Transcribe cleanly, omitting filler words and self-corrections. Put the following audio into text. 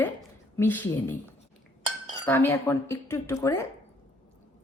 মিশিয়ে নিই। তো আমি এখন একটু একটু করে।